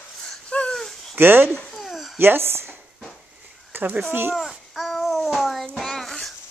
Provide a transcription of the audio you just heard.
Good? Yes? Cover feet?